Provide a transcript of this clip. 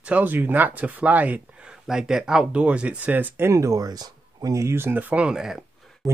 Tells you not to fly it like that outdoors. It says indoors when you're using the phone app.